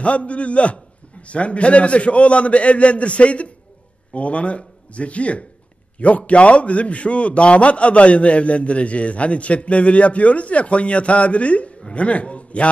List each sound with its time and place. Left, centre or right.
0.0 s a man's voice: left